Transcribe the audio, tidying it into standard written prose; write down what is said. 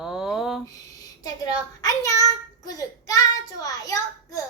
자, 그럼 안녕! 구독과 좋아요 꾹!